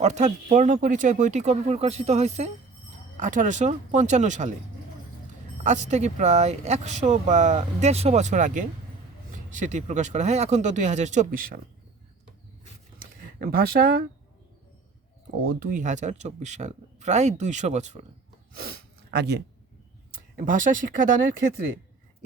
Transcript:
অর্থাৎ বর্ণপরিচয় বইটি কবে প্রকাশিত হয়েছে? 1855 সালে। আজ থেকে প্রায় 100 বা 150 বছর আগে সেটি প্রকাশ করা হয়। এখন তো 2024 সাল। ভাষা ও 2024 সাল, প্রায় 200 বছর আগে। ভাষা শিক্ষাদানের ক্ষেত্রে।